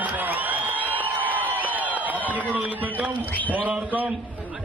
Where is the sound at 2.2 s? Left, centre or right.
Right.